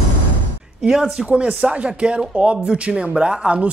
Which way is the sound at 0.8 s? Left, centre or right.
Centre.